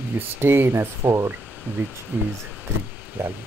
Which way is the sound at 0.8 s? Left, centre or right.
Right.